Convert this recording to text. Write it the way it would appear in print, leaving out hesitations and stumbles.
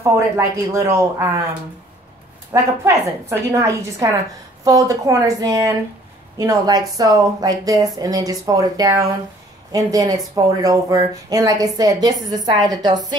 Fold it like a little, like a present. So you know how you just kind of fold the corners in, you know, like so, like this, and then just fold it down, and then it's folded over. And like I said, this is the side that they'll see.